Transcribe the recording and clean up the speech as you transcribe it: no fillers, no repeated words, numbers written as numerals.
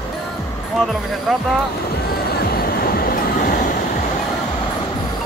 Vamos a ver de lo que se trata.